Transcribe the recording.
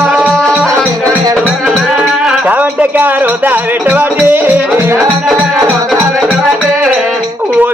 కావంటే car పెట్టవండి. ఓ.